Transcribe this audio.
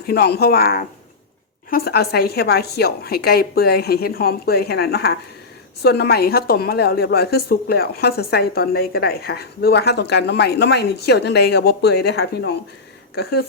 พี่น้องเพราะว่า เราเอาใส่แค่ว่าเคี่ยวให้ไก่เปื่อยให้เห็ดหอมเปื่อยแค่นั้นเนาะค่ะ ส่วนหน่อไม้เราต้มมาแล้วเรียบร้อยคือสุกแล้วเราจะใส่ตอนใดก็ได้ค่ะ หรือว่าถ้าต้องการหน่อไม้หน่อไม้นี่เคี่ยวจังใดก็บ่เปื่อยเด้อค่ะ พี่น้อง ก็คือ